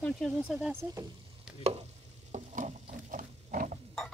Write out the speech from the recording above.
کردن دسته.